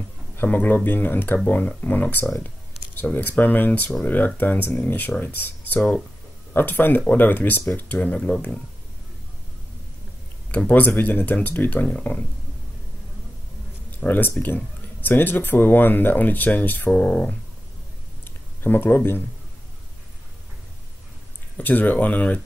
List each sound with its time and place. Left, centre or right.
0.4 s speech: left
10.5 s speech: left
13.9 s speech: left
17.0 s speech: centre
18.2 s a sound: left
21.5 s speech: left